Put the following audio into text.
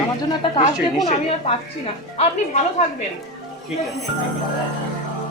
আমার জন্য একটা কাজ দেখুন, আমি আর পাচ্ছি না। আপনি ভালো থাকবেন। ঠিক আছে।